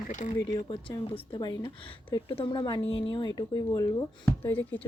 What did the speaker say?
প্রথম ভিডিও করছি, আমি বুঝতে পারি না, তো একটু তোমরা মানিয়ে নিও, এটুকুই বলবো। তো এই যে খিচুড়ি।